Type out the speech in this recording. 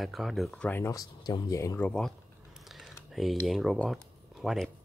Có được Rhinox trong dạng robot. Thì dạng robot quá đẹp.